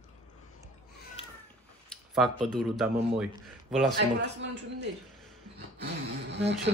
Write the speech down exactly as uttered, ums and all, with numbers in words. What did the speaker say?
Fac pădurul, dar mă moi. Vă las să mă... Ai să mănânci unul de aici. Ce.